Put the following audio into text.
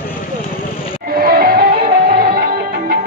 (no speech)